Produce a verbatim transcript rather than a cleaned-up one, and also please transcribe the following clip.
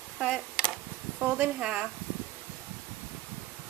Cut, fold in half.